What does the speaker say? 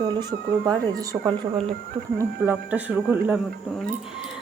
হলো শুক্রবার, এই যে সকাল সকাল একটুখানি ব্লগটা শুরু করলাম একটুখানি।